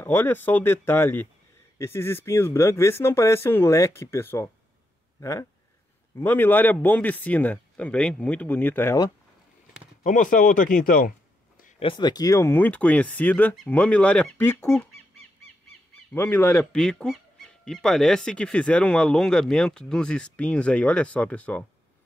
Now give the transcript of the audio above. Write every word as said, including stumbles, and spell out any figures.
Olha só o detalhe. Esses espinhos brancos, vê se não parece um leque, pessoal. Né? Mamilária bombycina, também muito bonita ela. Vou mostrar outra aqui então. Essa daqui é muito conhecida, Mamilária pico. Mamilária pico. E parece que fizeram um alongamento dos espinhos aí. Olha só, pessoal.